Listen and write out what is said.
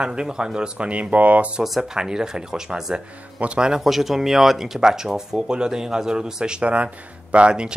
تنوری می‌خوایم درست کنیم با سس پنیر خیلی خوشمزه. مطمئنم خوشتون میاد. اینکه بچه‌ها فوق العاده این غذا رو دوستش دارن. بعد اینکه.